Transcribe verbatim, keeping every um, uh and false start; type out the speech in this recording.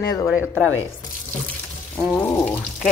Tenedor otra vez. Uh, qué